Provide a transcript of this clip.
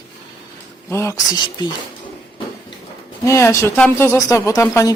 Bo Roxy śpi. Nie, Jasiu, tam to zostaw, bo tam pani